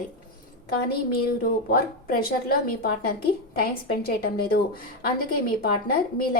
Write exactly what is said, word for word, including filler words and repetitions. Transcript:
కానీ మీరు వర్క్ ప్రెషర్లో మీ పార్ట్నర్కి time spend చేయటం లేదు. అందుకే మీ పార్ట్నర్ మీ.